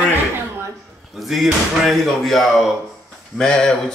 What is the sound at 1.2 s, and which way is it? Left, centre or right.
Speech, centre.